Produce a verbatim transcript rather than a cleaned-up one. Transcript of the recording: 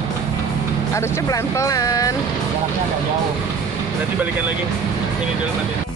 Harusnya pelan-pelan. Jaraknya agak jauh. Berarti balikan lagi. Ini dulu matiin.